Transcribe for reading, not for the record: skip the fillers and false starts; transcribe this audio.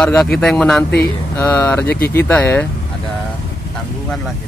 Keluarga kita yang menanti rezeki kita ya. Ada tanggungan lah.